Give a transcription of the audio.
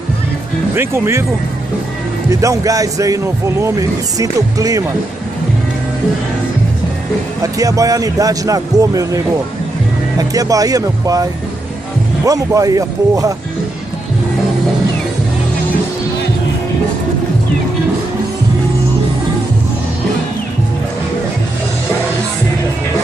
Vem comigo e dá um gás aí no volume e sinta o clima. Aqui é a baianidade Nagô, meu nego. Aqui é Bahia, meu pai. Vamos, Bahia, porra!